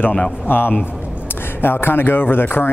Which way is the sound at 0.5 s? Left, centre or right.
Left.